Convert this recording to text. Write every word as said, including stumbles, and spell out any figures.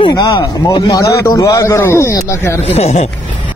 ना मौलवी साहब, दुआ करो। अल्लाह खैर करे।